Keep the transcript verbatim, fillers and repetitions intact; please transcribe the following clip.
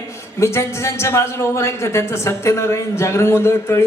मी ज्यांच्या ज्यांच्या बाजूला उभं राहील का त्यांचा सत्यनारायण, जागरण गोंधळ, तळी.